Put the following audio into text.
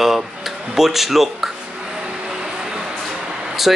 butch look. So.